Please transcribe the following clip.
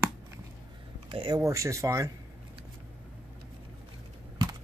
It works just fine.